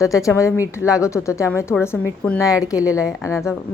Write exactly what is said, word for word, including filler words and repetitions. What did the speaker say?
तर त्याच्यामध्ये मीठ लागत होतं, त्यामुळे थोडंसं मीठ पुन्हा ॲड केलेलं आहे. आणि आता.